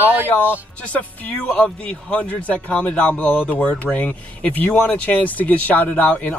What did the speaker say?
All y'all, just a few of the hundreds that commented down below the word ring. If you want a chance to get shouted out in